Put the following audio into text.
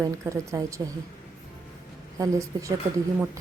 Join करत जायचे आहे. ह्या लेसपेक्षा कधीही मोठ्या.